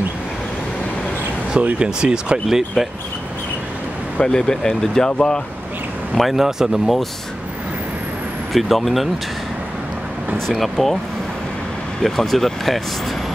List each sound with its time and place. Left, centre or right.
1.6 s speech: right
2.4 s speech: centre
4.2 s speech: centre
6.1 s speech: centre
8.5 s speech: centre
10.5 s speech: centre
12.0 s speech: centre